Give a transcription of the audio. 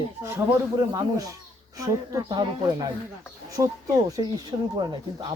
সবার উপরে মানুষ সত্য তার উপরে নাই, সত্য সেই ঈশ্বরের উপরে নাই, কিন্তু।